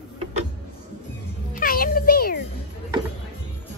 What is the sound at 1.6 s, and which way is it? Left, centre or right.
Music, left.